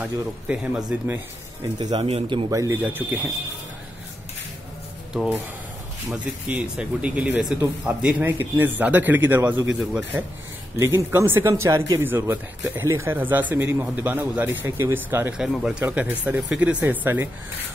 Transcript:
जो रुकते हैं मस्जिद में, इंतज़ामिया उनके मोबाइल ले जा चुके हैं। तो मस्जिद की सिक्योरिटी के लिए वैसे तो आप देख रहे हैं कितने ज़्यादा खिड़की दरवाज़ों की ज़रूरत है, लेकिन कम से कम 4 की अभी ज़रूरत है। तो अहले खैर हज़रात से मेरी मुअद्दबाना गुजारिश है कि वो इस कार खैर में बढ़ चढ़ कर हिस्सा लें, फ़िक्र से हिस्सा लें।